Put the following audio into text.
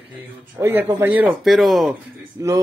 Oiga, compañero, pero lo